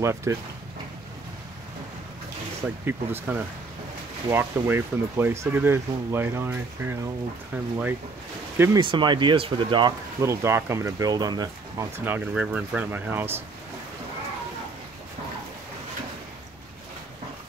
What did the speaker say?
Left it. It's like people just kind of walked away from the place. Look at this little light on right there, an old time light. Giving me some ideas for the dock, little dock I'm going to build on the Ontonagon River in front of my house.